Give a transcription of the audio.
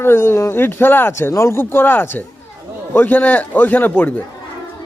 ইট ফেলা আছে, নলকূপ করা আছে, ওইখানে পড়বে।